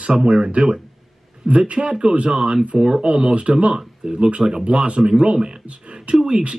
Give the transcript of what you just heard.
Somewhere and do it. The chat goes on for almost a month. It looks like a blossoming romance. 2 weeks.